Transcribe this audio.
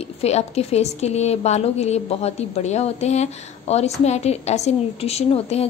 आपके फेस के लिए, बालों के लिए बहुत ही बढ़िया होते हैं और इसमें ऐसे न्यूट्रिशन होते हैं।